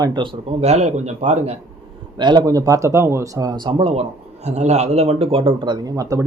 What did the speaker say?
Interest இருக்கும். வேலையை கொஞ்சம் பாருங்கள். வேலை கொஞ்சம் பார்த்தா தான் உங்கள் சம்பளம் வரும். அதனால் அதில் மட்டும் கோட்டை விட்டுறாதீங்க. மற்றபடி.